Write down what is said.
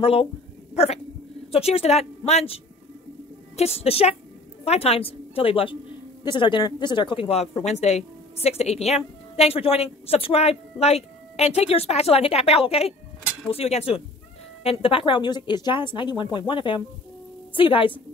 Merlot. Perfect. So cheers to that. Manj. Kiss the chef 5 times till they blush. This is our dinner. This is our cooking vlog for Wednesday, 6 to 8 p.m. Thanks for joining. Subscribe, like, and take your spatula and hit that bell, okay? And we'll see you again soon. And the background music is Jazz 91.1 FM. See you guys.